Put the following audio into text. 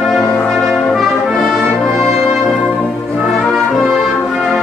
(no speech)